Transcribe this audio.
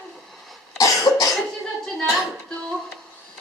Jak się zaczyna, to.